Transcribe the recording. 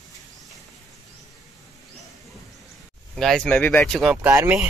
Guys मैं भी बैठ चुका हूँ अब कार में।